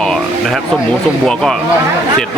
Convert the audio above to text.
นะครับส้มหมูส้มบัวก็เสร็จ